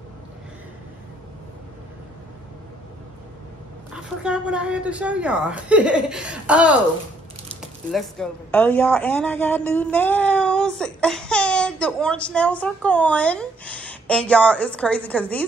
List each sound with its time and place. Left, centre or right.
3.9 s a woman's voice: centre